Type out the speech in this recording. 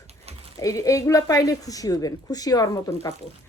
এইগুলা পাইলে খুশি হবেন, খুশি হওয়ার মতন কাপড়।